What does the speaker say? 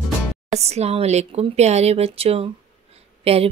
अस्सलाम वालेकुम प्यारे बच्चों, प्यारे।